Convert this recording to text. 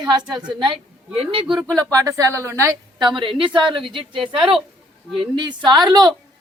Hostels ఉన్నాయి, ఎన్ని గురుకుల పాఠశాలలు ఉన్నాయి, తమరు ఎన్నిసార్లు విజిట్ చేశారు, ఎన్నిసార్లు?